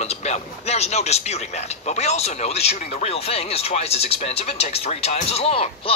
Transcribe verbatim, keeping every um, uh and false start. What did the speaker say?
Belly. There's no disputing that. But we also know that shooting the real thing is twice as expensive and takes three times as long.